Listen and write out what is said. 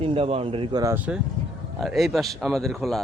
তিনটা বাউন্ডারি করা আছে, আর এই পাশ আমাদের খোলা।